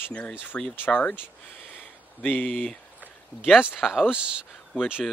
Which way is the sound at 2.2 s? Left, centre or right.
Left.